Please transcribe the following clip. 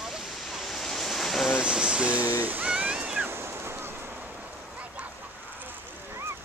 This is sick.